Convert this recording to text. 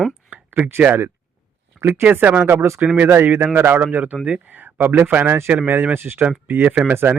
Click చేయాలి. Click చేస్తే మనకు అప్పుడు స్క్రీన్ మీద ఈ విధంగా రావడం జరుగుతుంది, Public Financial Management System PFMS అని.